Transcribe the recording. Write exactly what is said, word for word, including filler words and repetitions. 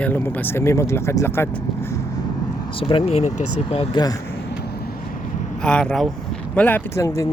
Lumabas kami maglakad-lakad. Sobrang init kasi pag uh, araw. Malapit lang din.